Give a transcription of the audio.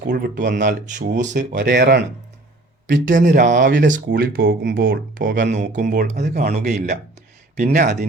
School വിട്ടു വന്നാൽ shoes ഒരേറാണ്. പിറ്റേന്ന് രാവിലെ സ്കൂളിൽ പോകാൻ നോക്കുമ്പോൾ അത് കാണുകയില്ല. പിന്നെ.